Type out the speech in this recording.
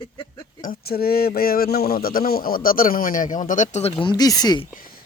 আচ্ছা রে ভাই, আবার নামো, দাদা নামো, আমার দাদার নামাই না আগে, আমার দাদা একটা ঘুম দিছে।